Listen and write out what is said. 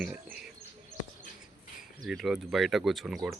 ఈరోజు బయట కూర్చొని కొడుతుంది.